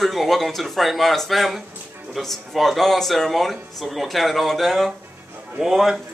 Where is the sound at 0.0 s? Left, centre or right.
Centre.